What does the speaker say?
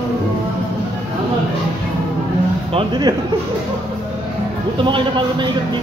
Boundary. Buto mo kayo na pagod na ikot dito.